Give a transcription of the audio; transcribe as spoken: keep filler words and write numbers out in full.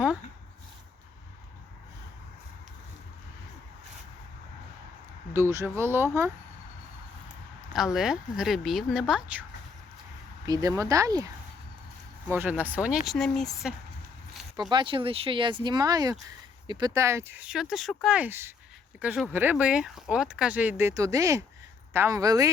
Дуже волого, але грибів не бачу. Підемо далі. Може, на сонячне місце. Побачили, що я знімаю, і питають, що ти шукаєш? Я кажу, гриби. От, каже, йди туди, там великі.